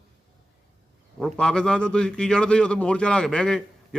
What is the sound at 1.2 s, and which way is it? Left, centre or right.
A man's voice, centre.